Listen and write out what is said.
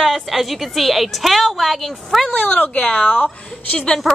Just, as you can see, a tail wagging, friendly little gal. She's been